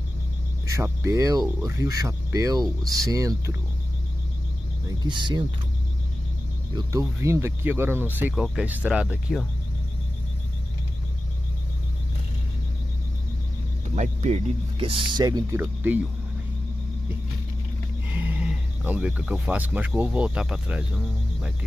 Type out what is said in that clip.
Chapéu, Rio Chapéu, centro. Em que centro? Eu tô vindo aqui, agora eu não sei qual que é a estrada aqui, ó. Tô mais perdido do que cego em tiroteio. Vamos ver o que eu faço, mas que eu vou voltar pra trás. Não vai ter.